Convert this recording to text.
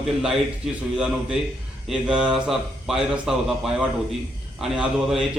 लाईटची सुविधा नव्हते. एक असा पायरस्ता होता, पायवाट होती आणि आजूबाजूला.